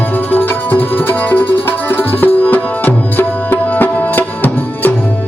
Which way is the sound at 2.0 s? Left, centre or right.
Left.